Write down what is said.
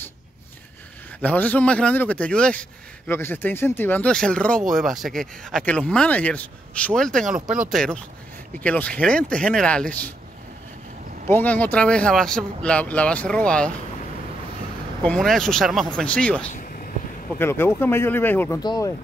Las bases son más grandes, lo que te ayuda es, lo que se está incentivando es el robo de base, a que los managers suelten a los peloteros y que los gerentes generales pongan otra vez la base robada como una de sus armas ofensivas. Porque lo que busca Major League Baseball con todo esto